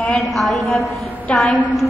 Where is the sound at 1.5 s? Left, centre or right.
Left.